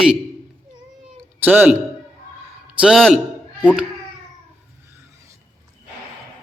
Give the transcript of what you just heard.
चल चल, उठ.